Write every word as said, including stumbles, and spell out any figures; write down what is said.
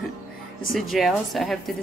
It's a gel, so I have to